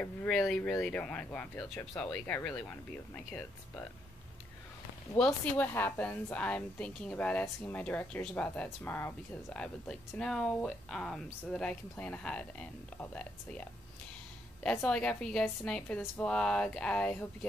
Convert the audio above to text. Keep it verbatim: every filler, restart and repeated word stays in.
I really, really don't wanna go on field trips all week. I really wanna be with my kids, but we'll see what happens. I'm thinking about asking my directors about that tomorrow because I would like to know, um, so that I can plan ahead and all that. So yeah. That's all I got for you guys tonight for this vlog. I hope you guys